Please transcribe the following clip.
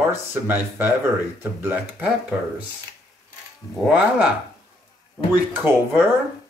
Course, my favorite black peppers. Voila! We cover.